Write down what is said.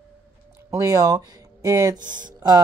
Leo, it's